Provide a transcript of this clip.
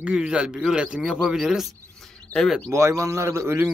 Güzel bir üretim yapabiliriz. Evet, bu hayvanlarda ölüm